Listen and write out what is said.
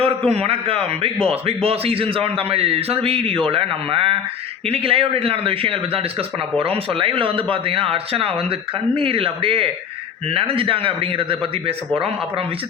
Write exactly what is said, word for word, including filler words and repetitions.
எல்லோருக்கும் வணக்கம். Bigg Boss Bigg Boss season seven Tamil. So அந்த வீடியோவில் நம்ம இன்னைக்கு லைவ் அப்டேட்டில் நடந்த விஷயங்கள் பற்றி தான் டிஸ்கஸ் பண்ண போகிறோம். ஸோ லைவ்ல வந்து பார்த்தீங்கன்னா அர்ச்சனா வந்து கண்ணீரில் அப்படியே நனைஞ்சிட்டாங்க அப்படிங்கிறத பற்றி பேச போகிறோம். அப்புறம் விசித்.